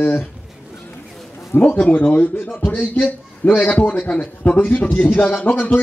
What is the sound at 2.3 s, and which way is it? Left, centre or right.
A man's voice, left.